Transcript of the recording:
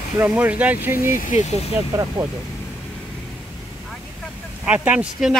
Что, можешь дальше не идти, тут нет прохода. А там стена.